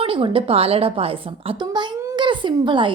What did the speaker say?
കൊണ്ട് പാലട പായസം, അതും ഭയങ്കര സിമ്പിളായി.